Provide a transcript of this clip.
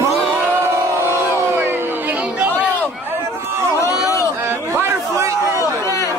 Spider foot.